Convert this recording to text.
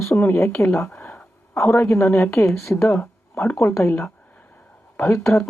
ನನಗೆ ಯಾಕೆ ಇಲ್ಲ? ಅವರಾಗಿ ನಾನು ಯಾಕೆ ಸಿದ್ಧ ಮಾಡ್ಕೊಳ್ತಾ ಇಲ್ಲ? ಪವಿತ್ರಾತ್ಮ.